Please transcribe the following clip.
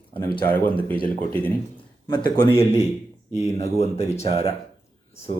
ಅನ್ನೋ ವಿಚಾರ ಒಂದು ಪೇಜಲ್ಲಿ ಕೊಟ್ಟಿದ್ದೀನಿ. ಮತ್ತು ಕೊನೆಯಲ್ಲಿ ಈ ನಗುವಂಥ ವಿಚಾರ. ಸೊ.